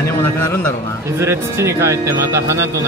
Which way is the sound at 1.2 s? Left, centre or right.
Right.